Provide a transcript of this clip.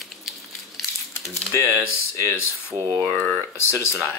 This is for a citizen I